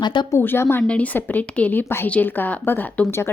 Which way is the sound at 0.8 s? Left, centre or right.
Centre.